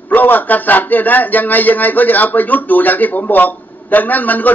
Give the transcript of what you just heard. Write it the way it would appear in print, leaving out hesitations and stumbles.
เพราะว่ากษัตริย์เนี่ยนะยังไงยังไงก็จะเอาประยุทธ์อยู่อย่างที่ผมบอก ดังนั้นมันก็